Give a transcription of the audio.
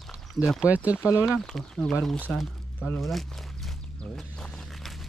Después está el palo blanco, no barbusano, palo blanco. A ver.